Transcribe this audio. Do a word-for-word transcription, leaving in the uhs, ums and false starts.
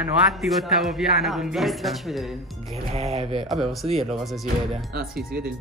Attico ottavo piano con Ah, guarda, ti vista. faccio vedere. Greve. Vabbè, posso dirlo cosa si vede? Ah sì, si vede il.